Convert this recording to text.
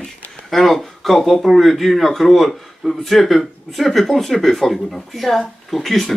Eno, kao popravio je dimnjak, rov, crijepe, pola crijepe fali kod na kući. Da. To kisne.